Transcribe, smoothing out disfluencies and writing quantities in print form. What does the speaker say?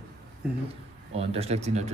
Und da schlägt sich natürlich.